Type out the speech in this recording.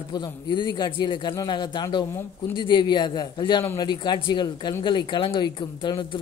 அற்புதம். இறுதி காட்சியிலே கர்ணனாக தாண்டவமும் குந்தி தேவியாக கல்யாணம் நடி காட்சிகள் கண்களை கலங்க வைக்கும் தருணத்திற்கு.